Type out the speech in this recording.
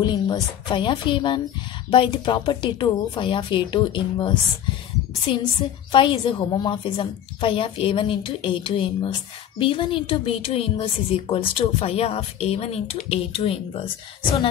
Inverse phi of A1 by the property 2 phi of A2 inverse. Since phi is a homomorphism, phi of A1 into A2 inverse, B1 into B2 inverse is equals to phi of A1 into A2 inverse. So